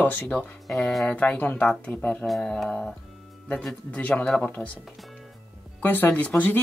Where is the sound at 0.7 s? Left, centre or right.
Centre.